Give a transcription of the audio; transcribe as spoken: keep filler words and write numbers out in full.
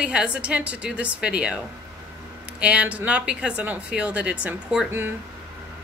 Hesitant to do this video, and not because I don't feel that it's important.